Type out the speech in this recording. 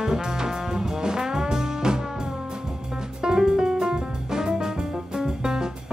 (no speech)